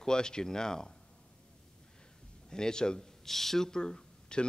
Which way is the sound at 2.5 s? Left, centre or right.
Centre.